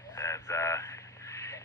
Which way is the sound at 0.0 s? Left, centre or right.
Centre.